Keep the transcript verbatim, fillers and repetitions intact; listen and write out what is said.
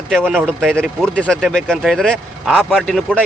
ಸತ್ಯವನ್ನು ಹುಡುಕ್ತಾ ಇದ್ದೀರಿ. ಪೂರ್ತಿ ಸತ್ಯ ಬೇಕಂತ ಹೇಳಿದರೆ ಆ ಪಾರ್ಟಿನೂ ಕೂಡ.